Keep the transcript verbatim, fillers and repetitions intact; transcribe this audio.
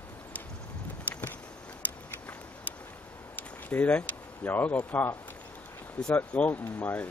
幾靚，又一個 park。其實我唔係。